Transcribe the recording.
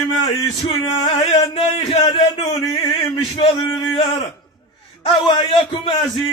Ma iskun ayanna ixalan-nuni mecfaḍ lɣyar. Awa yak mazi.